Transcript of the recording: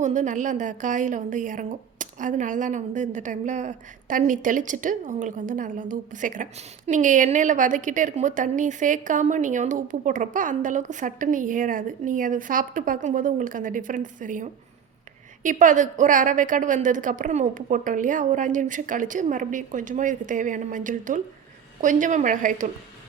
வந்து நல்லா அந்த காயில் வந்து இறங்கும். அதனால தான் நான் வந்து இந்த டைமில் தண்ணி தெளிச்சுட்டு உங்களுக்கு வந்து நான் அதில் வந்து உப்பு சேர்க்குறேன். நீங்கள் எண்ணெயில் வதக்கிட்டே இருக்கும்போது தண்ணி சேர்க்காம நீங்கள் வந்து உப்பு போடுறப்ப அந்தளவுக்கு சட்டுன்னு ஏறாது. நீங்கள் அதை சாப்பிட்டு பார்க்கும்போது உங்களுக்கு அந்த டிஃப்ரென்ஸ் தெரியும். இப்போ அது ஒரு அரை வேக்காடு வந்ததுக்கப்புறம் நம்ம உப்பு போட்டோம் இல்லையா, ஒரு 5 நிமிஷம் கழித்து மறுபடியும் கொஞ்சமாக இதுக்கு தேவையான மஞ்சள் தூள், கொஞ்சமாக மிளகாய் தூள்.